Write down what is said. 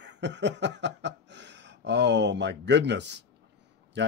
Oh my goodness. Yeah,